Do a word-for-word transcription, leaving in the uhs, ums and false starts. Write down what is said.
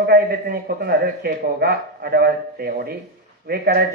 害別に異なる傾向が現れており、上から。